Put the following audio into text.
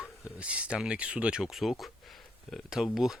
Sistemdeki su da çok soğuk. Tabi bu